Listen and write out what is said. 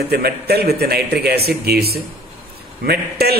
Metal with nitric acid gives metal.